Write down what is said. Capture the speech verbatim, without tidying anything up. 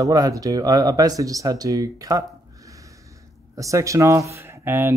What I had to do, I, I basically just had to cut a section off and